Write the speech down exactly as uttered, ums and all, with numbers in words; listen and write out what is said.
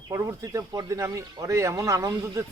পরবর্তীতে পরদিন আমি ওরে এমন আনন্দ।